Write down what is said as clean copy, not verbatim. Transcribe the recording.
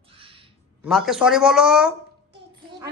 মাকে সরি বলো।